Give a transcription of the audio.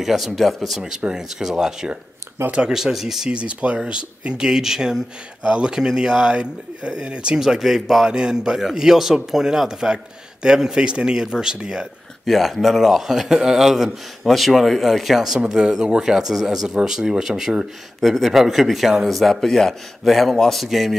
You got some depth, but some experience because of last year. Mel Tucker says he sees these players engage him, look him in the eye, and it seems like they've bought in. But he also pointed out the fact they haven't faced any adversity yet. Yeah, none at all. Other than, unless you want to count some of the workouts as adversity, which I'm sure they probably could be counted as that. But yeah, they haven't lost a game yet.